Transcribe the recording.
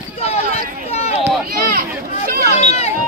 Go, let's go! Yeah!